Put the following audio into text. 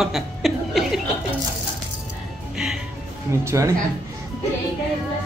ମିଛୁଆଣି।